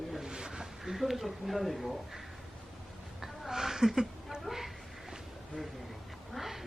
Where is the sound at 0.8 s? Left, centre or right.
Centre.